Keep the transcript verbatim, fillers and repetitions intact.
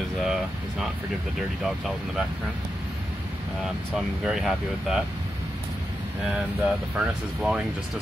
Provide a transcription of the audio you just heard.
Is, uh, is not. Forgive the dirty dog towels in the background. Um, so I'm very happy with that. And uh, the furnace is blowing just as